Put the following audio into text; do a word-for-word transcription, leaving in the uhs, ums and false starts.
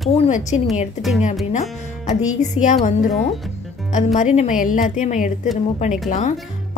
Spoon வச்சு நீங்கள் எடுத்துட்டீங்க அப்படின்னா அது ஈஸியாக வந்துடும். அது மாதிரி நம்ம எல்லாத்தையும் நம்ம எடுத்து ரிமூவ் பண்ணிக்கலாம்.